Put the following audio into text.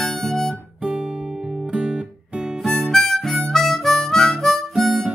(no speech)